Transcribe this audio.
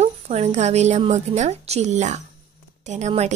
ફણગાવેલા મગના ચિલ્લા. તેના માટે.